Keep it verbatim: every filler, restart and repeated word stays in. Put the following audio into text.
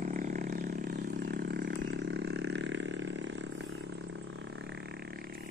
(no speech)